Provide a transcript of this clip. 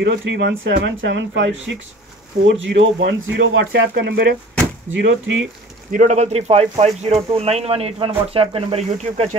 03177564010 WhatsApp का number है। 030335 5029181 WhatsApp का नंबर है। यूट्यूब का।